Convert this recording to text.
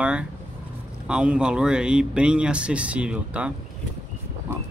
A um valor aí bem acessível, tá?